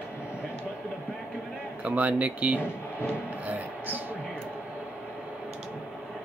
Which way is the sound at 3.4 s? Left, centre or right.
Right.